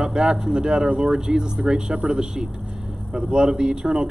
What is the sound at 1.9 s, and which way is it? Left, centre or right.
Speech, right.